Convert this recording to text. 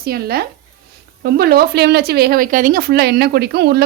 இல்லை. ரொம்ப லோ ஃப்ளேமில் வச்சு வேக வைக்காதீங்க, ஃபுல்லாக எண்ணெய் குடிக்கும். உருளை.